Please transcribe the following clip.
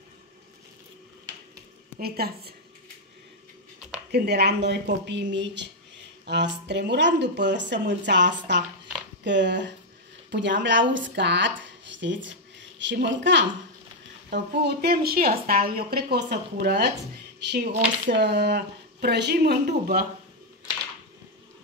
Uitați, când eram noi copii mici, tremuram după sămânța asta, că puneam la uscat, știți, și mâncam. Putem și asta, eu cred că o să curăț și o să prăjim în dubă.